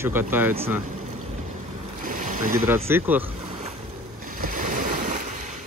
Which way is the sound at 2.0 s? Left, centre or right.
Right.